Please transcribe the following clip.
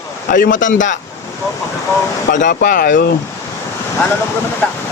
Ay, yung matanda. Pagapa, ayo. Ano lang mo matanda?